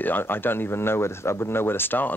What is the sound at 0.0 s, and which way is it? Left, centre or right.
Speech, left.